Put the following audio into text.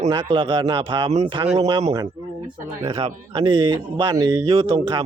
หนักแล้วก็หน้าผามันพังลงมาหม่องหั้นนะครับ อันนี้บ้านนี่อยู่ตรงข้าม